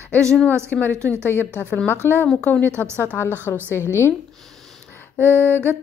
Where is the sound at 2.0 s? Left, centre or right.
Left.